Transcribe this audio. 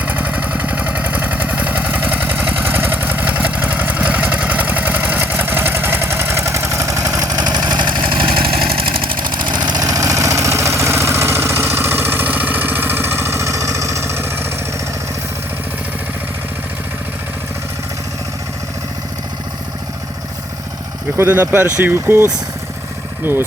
Виходить на перший укос. Ну, ось.